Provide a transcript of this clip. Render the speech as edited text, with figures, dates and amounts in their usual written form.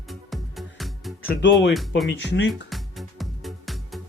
Чудовий помічник.